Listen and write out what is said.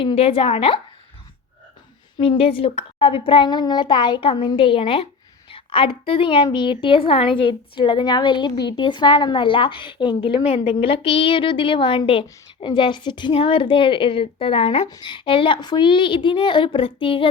Vintage ആണ്, vintage look. അഭിപ്രായങ്ങൾ നിങ്ങൾ താഴെ കമൻറ്റ് ചെയ്യണേ. അടുത്തത് ഞാൻ BTS ആണ് ചെയ്തിട്ടുള്ളത്. ഞാൻ വലിയ BTS ഫാനൊന്നുമല്ല, എങ്കിലും എന്തെങ്കിലുമൊക്കെ ഈ ഒരു ഇതിൽ വേണ്ടേ വിചാരിച്ചിട്ട് ഞാൻ വെറുതെ എടുത്തതാണ്. എല്ലാം ഫുള്ളി ഇതിന് ഒരു പ്രത്യേകത.